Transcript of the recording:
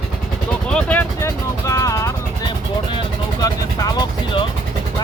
তো ওদের যে নৌকার যে বোটের নৌকার যে চালক ছিল,